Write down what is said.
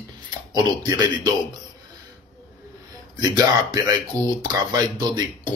On enterrait les dogs. Les gars à Perenco travaillent dans des